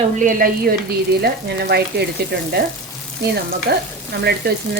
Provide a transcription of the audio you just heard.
ഉള്ളിയെല്ലാം ഈ ഒരു രീതിയിൽ ഞാൻ വഴറ്റിയെടുത്തിട്ടുണ്ട്. ഇനി നമുക്ക് നമ്മളെടുത്ത് വെച്ചിരുന്ന